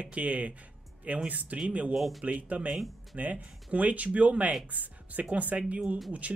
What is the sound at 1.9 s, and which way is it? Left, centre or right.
Speech, centre.